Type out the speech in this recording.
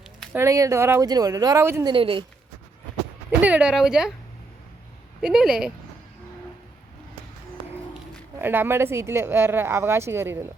വേണമെങ്കിൽ ഡോറാ ബുജിന് കൊടു. ഡോറാ ബുജിൻ തിന്നൂലേ? തിന്നൂലേ ഡോറാ ബുജ? തിന്നൂലേ? വേണ്ട, അമ്മയുടെ സീറ്റിൽ വേറെ അവകാശം കയറിയിരുന്നു.